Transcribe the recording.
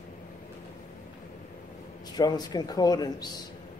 Strong's Concordance.